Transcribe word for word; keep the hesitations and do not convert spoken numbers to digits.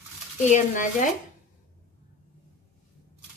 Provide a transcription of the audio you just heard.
Air ना जाए।